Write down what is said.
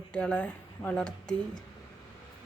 കുട്ടികളെ വളർത്തി.